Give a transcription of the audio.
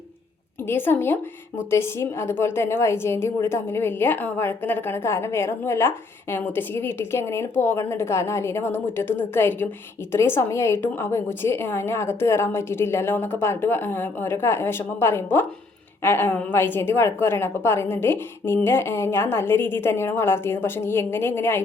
ഇതേ സമയം മുത്തശ്ശിയും അതുപോലെ തന്നെ വൈജയന്തിയും കൂടി തമ്മിൽ വലിയ വഴക്ക് നടക്കുകയാണ്. കാരണം വേറെ ഒന്നുമല്ല, മുത്തശ്ശിക്ക് വീട്ടിലേക്ക് എങ്ങനെയും പോകണമെന്നുണ്ട്. കാരണം അലീന വന്ന് മുറ്റത്ത് നിൽക്കുമായിരിക്കും. ഇത്രയും സമയമായിട്ടും ആ പെങ്കൊച്ച് അതിനെ അകത്ത് കയറാൻ പറ്റിയിട്ടില്ലല്ലോ എന്നൊക്കെ പറഞ്ഞിട്ട് ഓരോ വിഷമം പറയുമ്പോൾ വൈജയന്തി വഴക്ക് പറയണം. അപ്പോൾ പറയുന്നുണ്ട്, നിന്നെ ഞാൻ നല്ല രീതിയിൽ തന്നെയാണ് വളർത്തിയത്, പക്ഷെ നീ എങ്ങനെ എങ്ങനെ ആയി.